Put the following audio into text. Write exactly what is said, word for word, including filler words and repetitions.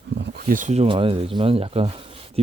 크게 수정을 안 해도 되지만 약간.